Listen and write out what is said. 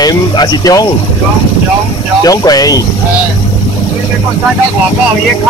还是中？中国。哎，你讲使到外口，伊。